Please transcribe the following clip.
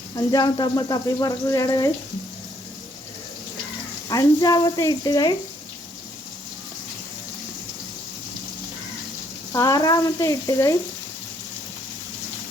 അഞ്ചാമത്തെ അമ്മ തപ്പി പറക്കുകയാണ് ഗൈസ്. അഞ്ചാമത്തെ ഇട്ട് ഗൈസ്. ആറാമത്തെ ഇട്ട് ഗൈസ്.